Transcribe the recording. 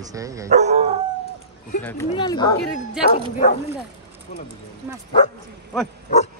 है गाइस। कुखुराको। मृणालले घुकेर ज्याकेट घुकेको नि त। मास्तिर। ओइ।